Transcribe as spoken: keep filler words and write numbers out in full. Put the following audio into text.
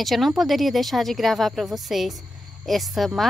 Gente, eu não poderia deixar de gravar para vocês essa